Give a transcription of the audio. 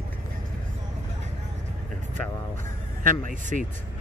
And fell out at my seat.